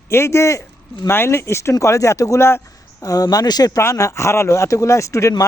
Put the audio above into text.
এই যে মাইলস্টোন কলেজে এতগুলা মানুষের প্রাণ হারালো, এতগুলা স্টুডেন্ট।